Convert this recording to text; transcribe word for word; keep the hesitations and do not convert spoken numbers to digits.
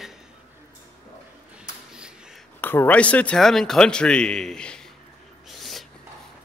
Chrysler Town and Country.